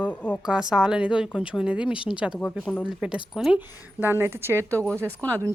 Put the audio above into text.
ఒక సాల్ అనేది కొంచెం అనేది మిషన్ చేత కోపించకుండా వదిలిపెట్టేసుకొని దాన్ని అయితే చేతితో కోసేసుకొని అది.